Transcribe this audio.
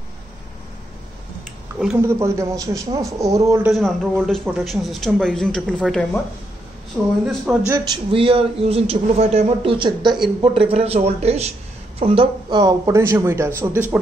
Welcome to the project demonstration of overvoltage and undervoltage protection system by using 555 timer. So in this project we are using 555 timer to check the input reference voltage from the potentiometer. So this